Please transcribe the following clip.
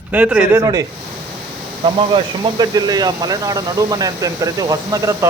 ಸ್ನೇಹಿತರೆ, ಇದೇ ನೋಡಿ ನಮ್ಮ ಶಿವಮೊಗ್ಗ ಜಿಲ್ಲೆಯ ಮಲೆನಾಡ ನಡುಮನೆ ಅಂತ ಏನು ಕರಿತೀವಿ, ಹೊಸನಗರ.